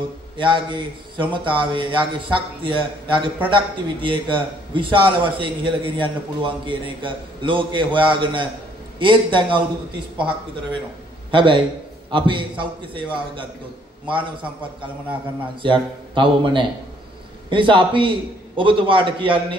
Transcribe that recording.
එයාගේ ශ්‍රමතාවය, එයාගේ ශක්තිය, එයාගේ ප්‍රොඩක්ටිවිටි එක විශාල වශයෙන් ඉහළ ගෙනියන්න පුළුවන් කියන එක ලෝකේ හොයාගෙන ඒත් දැන් අවුරුදු 35ක් විතර වෙනවා. හැබැයි අපේ සෞඛ්‍ය සේවාව ගත්තොත් මානව සම්පත් කළමනාකරණ අංශයක් තවම නැහැ. ඒ නිසා අපි ඔබතුමාට කියන්නේ.